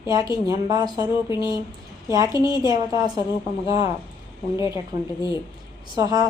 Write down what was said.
యాకిన్యంబా స్వరూపిణి, యాకినీ దేవతా స్వరూపముగా ఉండేటటువంటిది. స్వహ.